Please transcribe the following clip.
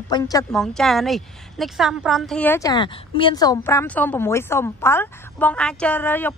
ពេញចិត្តហ្មងចានេះ Nissan Frontier ចាមាន05 06 07បងអាចជ្រើសរើសយក។